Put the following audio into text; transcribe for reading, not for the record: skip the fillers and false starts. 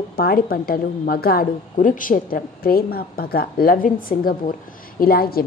పాడి పంటలు, మగాడు, కురుక్షేత్రం, ప్రేమ పగ, లవ్ ఇన్ సింగపూర్ ఇలా.